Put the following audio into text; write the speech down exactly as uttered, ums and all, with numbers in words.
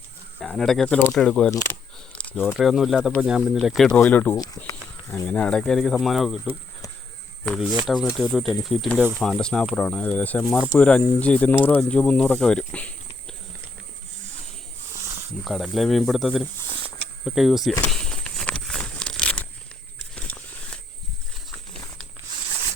ഞാനിടയ്ക്കൊക്കെ lottery എടുക്കുമായിരുന്നു. Lottery ഒന്നും ഇല്ലാത്തപ്പോൾ ഞാൻ പിന്നെ ലക്കി ഡ്രോയിലോട്ട് പോകും. അങ്ങനെ ഇടയ്ക്ക് എനിക്ക് സമ്മാനമൊക്കെ കിട്ടും. ഈ വട്ടം കിട്ടിയ ഒരു ടെൻ ഫീറ്റിന്റെ ഫാന്റ സ്നാപ്പറാണ്. ഏകദേശം M R P ഒരു അഞ്ച് ഇരുന്നൂറ് അഞ്ച് മുന്നൂറൊക്കെ വരും. കടലിലെ മീൻപിടുത്തത്തിന് ഒക്കെ യൂസ് ചെയ്യാം.